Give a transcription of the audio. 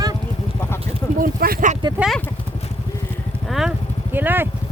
บุญปากจะแท้ อ่ะกินเลย